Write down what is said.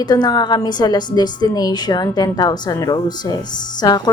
Dito na nga kami sa last destination, 10,000 Roses. Sa